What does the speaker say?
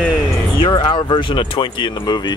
You're our version of Twinkie in the movie.